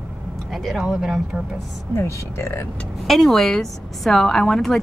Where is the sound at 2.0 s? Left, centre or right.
Left.